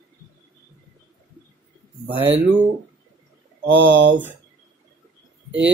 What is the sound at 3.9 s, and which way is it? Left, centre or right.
Speech, right.